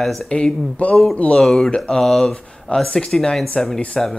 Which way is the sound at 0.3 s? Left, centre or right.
Centre.